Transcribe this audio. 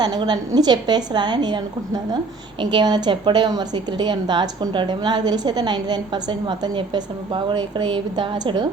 తను కూడా అన్నీ చెప్పేస్తాడని నేను అనుకుంటున్నాను. ఇంకేమైనా చెప్పడేమో మరి, సీక్రెట్గా ఏమైనా దాచుకుంటాడేమో. నాకు తెలిసి అయితే 99% మొత్తం చెప్పేస్తాడు. మా బావ కూడా ఎక్కడ ఏమి దాచడు.